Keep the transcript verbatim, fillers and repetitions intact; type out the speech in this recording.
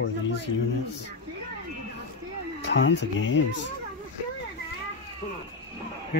For these units. Tons of games.